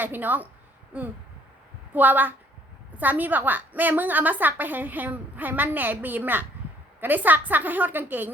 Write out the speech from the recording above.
พี่น้อง ผัวว่า สามีบอกว่า แม่มึงเอามาซักไปให้มันแหน่บีมน่ะ ก็ได้ซัก ซักให้ฮอดกางเกง